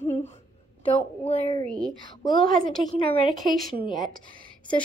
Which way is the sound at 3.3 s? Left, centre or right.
Right.